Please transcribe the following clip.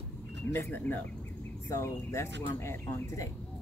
mess nothing up. So that's where I'm at on today.